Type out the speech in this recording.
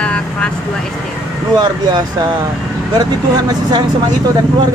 Kelas 2 SD. Luar biasa. Berarti Tuhan masih sayang sama Ito dan keluarga.